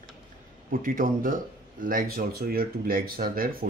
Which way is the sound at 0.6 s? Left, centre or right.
Right.